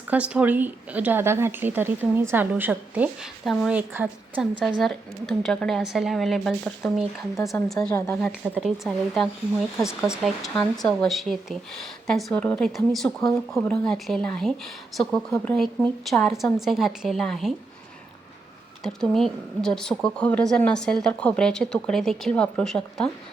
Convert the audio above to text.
खसखस थोडी जादा घातली तरी तुम्ही चालू शकते, त्यामुळे एखाद चमचा जर तुमच्याकडे असेल अवेलेबल तर तुम्ही एखादा चमचा जादा घातला तरी चालेल, त्यामुळे खसखसला एक छान चव अशी येते. त्याचबरोबर इथं मी सुकं खोबरं घातलेलं आहे. सुकं खोबरं एक मी 4 चमचे घातलेलं आहे. तर तुम्ही जर सुकं खोबरं जर नसेल तर खोबऱ्याचे तुकडे देखील वापरू शकता.